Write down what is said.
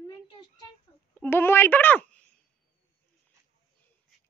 वो मोबाइल पकड़ो।